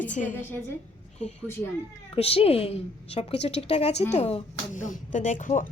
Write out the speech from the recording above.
সেজে খুব খুশি আমি। খুশি? সব কিছু ঠিকঠাক আছে তো? একদম। তো দেখো।